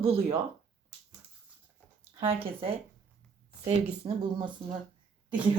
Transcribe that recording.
Buluyor. Herkese sevgisini bulmasını diliyorum.